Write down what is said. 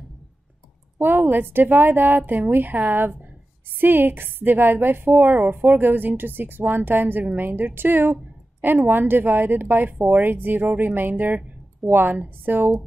Well, let's divide that, and we have 6 divided by 4, or 4 goes into 6 1 times, the remainder 2, and 1 divided by 4 is 0, remainder 1. So